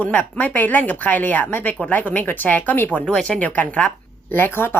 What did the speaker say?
คุณแบบไม่ไปเล่นกับใครเลยอะไม่ไปกดไลค์กดเมนต์กดแชร์ก็มีผลด้วยเช่นเดียวกันครับ และข้อต่อ